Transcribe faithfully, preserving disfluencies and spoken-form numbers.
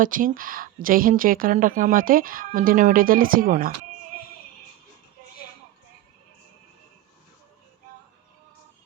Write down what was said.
Watching. ಜೈ ಹಿಂದ್, ಜೈ ಕರ್ನಾಟಕ ಮಾತೆ. ಮುಂದಿನ ವಿಡಿಯೋದಲ್ಲಿ ಸಿಗೋಣ.